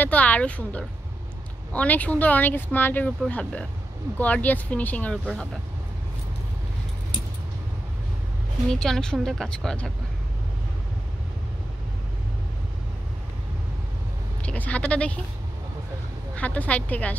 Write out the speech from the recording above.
তো আরো সুন্দর, অনেক সুন্দর, অনেক স্মার্টের উপর হবে, গর্জিয়াস ফিনিশিং এর উপর হবে। নিচে অনেক সুন্দর কাজ করা থাকবে। ঠিক আছে, হাতাটা দেখি, হাতা সাইড থেকে আসবে।